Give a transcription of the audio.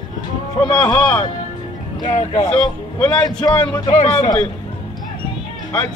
From my heart. So when I joined with the family, I